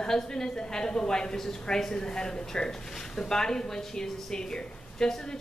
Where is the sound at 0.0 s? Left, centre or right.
Centre.